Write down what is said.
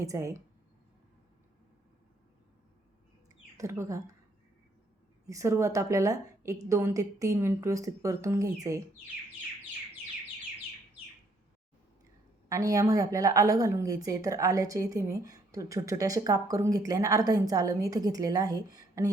आहे. तर बघा, हे सर्व आता आपल्याला 1-2 ते 3 मिनिट व्यवस्थित परतून घ्यायचं आहे. आणि यामध्ये आपल्याला आलं घालून घ्यायचं आहे. तर आल्याचे इथे मी छोटे छोटे असे काप करून घेतले आणि अर्धा इंच आलं मी इथे घेतलेलं आहे. आणि